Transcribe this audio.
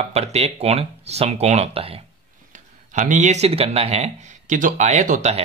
प्रत्येक कोण समकोण होता है। हमें यह सिद्ध करना है कि जो आयत होता है।